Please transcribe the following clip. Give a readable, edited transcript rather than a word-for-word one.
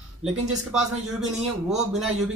लेकिन जिसके पास में यूवी नहीं है वो बिना यूवी।